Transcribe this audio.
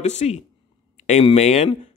To see. A man